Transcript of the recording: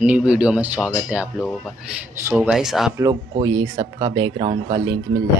New video में स्वागत है आप लोगों का। सो गाइस, आप लोग को ये सबका बैकग्राउंड का लिंक मिल जाए।